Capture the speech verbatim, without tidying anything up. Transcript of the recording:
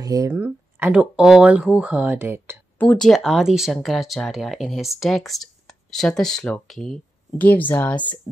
Him and to all who heard it. Pujya Adi Shankaracharya in his text Shatashloki gives us